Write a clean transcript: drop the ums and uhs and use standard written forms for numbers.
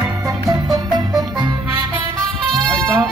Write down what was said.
Ahí está.